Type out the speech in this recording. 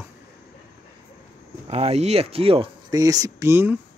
Aí aqui, ó, tem esse pino.